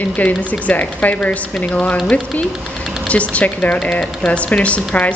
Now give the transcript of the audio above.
In getting this exact fiber spinning along with me, just check it out at the Spinner's Surprise.